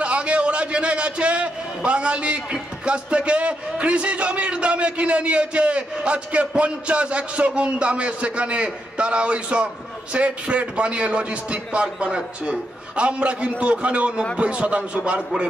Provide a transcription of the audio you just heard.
আগে ওরা জেনে গেছে, বাঙালি কাছ থেকে কৃষি জমির দামে কিনে নিয়েছে, আজকে 50-100 গুণ দামে সেখানে তারা ওই সব সেট ফেট বানিয়ে লজিস্টিক পার্ক বানাচ্ছে। আমরা কিন্তু ওখানেও 90% বার করে।